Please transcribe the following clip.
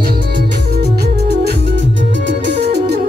(no speech)